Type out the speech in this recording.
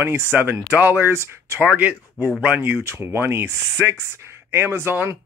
$27. Target will run you $26. Amazon